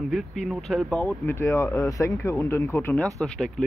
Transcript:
Wildbienenhotel baut mit der Senke und den Cotoneaster-Steckling.